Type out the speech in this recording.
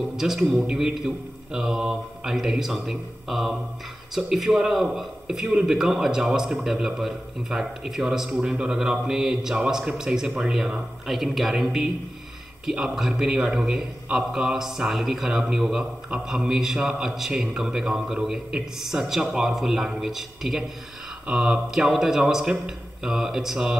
Just to motivate you, I'll tell you something. So if you will become a JavaScript developer, in fact, if you are a student और अगर आपने JavaScript सही से पढ़ लिया ना, I can guarantee कि आप घर पे नहीं बैठोगे, आपका सैलरी ख़राब नहीं होगा, आप हमेशा अच्छे इनकम पे काम करोगे। It's such a powerful language, ठीक है। क्या होता है JavaScript? It's a